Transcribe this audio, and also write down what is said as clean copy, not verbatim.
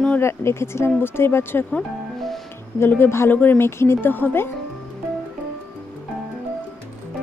রেখেছিলাম বুঝতেই পারছো। এখন এগুলোকে ভালো করে মেখে নিতে হবে।